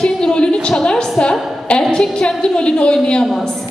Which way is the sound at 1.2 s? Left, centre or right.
Centre.